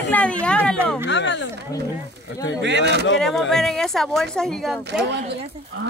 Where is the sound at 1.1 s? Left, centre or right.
Left.